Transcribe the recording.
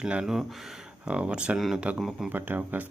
జిల్లాలో వర్షాలను తగ్గుముఖం పట్టే అవకాశం.